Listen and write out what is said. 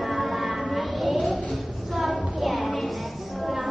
Hlavy, co tě.